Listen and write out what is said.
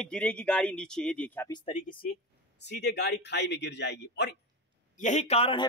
गिरेगी गाड़ी नीचे, ये देखिए आप इस तरीके से सीधे गाड़ी खाई में गिर जाएगी। और यही कारण है।